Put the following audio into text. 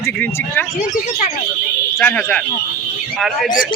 যে গ্রিন চিকটা? 4000। আর এই যে